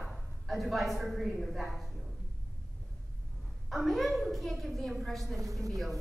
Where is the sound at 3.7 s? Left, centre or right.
Centre.